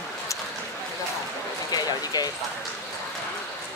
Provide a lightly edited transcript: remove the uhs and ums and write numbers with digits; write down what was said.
有啲驚，有啲驚，但係。